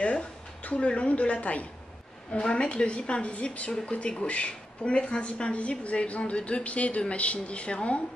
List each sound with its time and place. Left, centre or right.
0.0 s a woman's voice: left